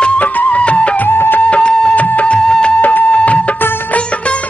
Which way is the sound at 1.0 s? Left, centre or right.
Left.